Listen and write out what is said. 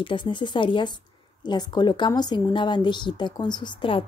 Necesarias, las colocamos en una bandejita con sustrato.